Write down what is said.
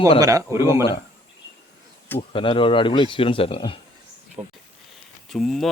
ഒരു കൊമ്പന. എന്നാലും ഒരു അടിപൊളി എക്സ്പീരിയൻസ് ആയിരുന്നു. ചുമ്മാ.